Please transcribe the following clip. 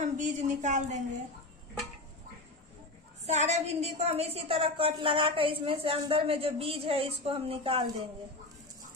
हम बीज निकाल देंगे। सारे भिंडी को हम इसी तरह कट लगाकर इसमें से अंदर में जो बीज है इसको हम निकाल देंगे।